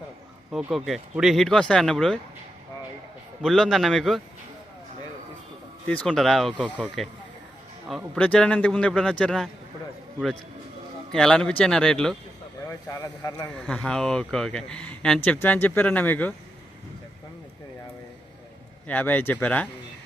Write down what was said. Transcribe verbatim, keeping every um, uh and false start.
Okay okay. ఇప్పుడు ఈ హీట్కి వస్తాయన్న? ఇప్పుడు బుల్ ఉందన్న మీకు? తీసుకుంటారా? Okay okay okay. ఆ, ఇప్పుడు వచ్చారన్న? ఇంతకు ముందు ఎప్పుడైనా వచ్చారా? ఇప్పుడు వచ్చి ఎలా అనిపించాయి నా రేట్లు? చాలా దారుణంగా. ఆహా, ఓకే ఓకే. ఎంత చెప్తా అని చెప్పారన్న మీకు? చెప్పండి, యాభై. యాభై ఐదు చెప్పారా?